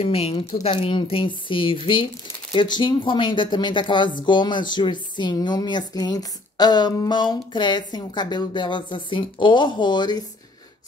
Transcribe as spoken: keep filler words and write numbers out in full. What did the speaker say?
Da linha Intensive. Eu tinha encomenda também daquelas gomas de ursinho. Minhas clientes amam, crescem o cabelo delas assim, horrores.